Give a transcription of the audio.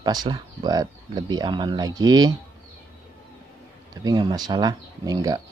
Pas lah buat lebih aman lagi. Tapi nggak masalah, ini nggak.